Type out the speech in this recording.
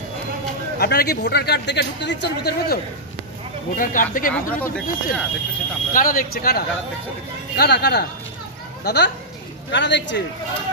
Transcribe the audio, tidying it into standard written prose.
আপনারা কি voter card দেখে ঢুকতে দিচ্ছেন বুথের ভেতর? ভোটার কার্ড দেখে বুথের ভেতর ঢুকতে দিচ্ছেন? কারা দেখছে? কারা কারা কারা দাদা, কারা দেখছে?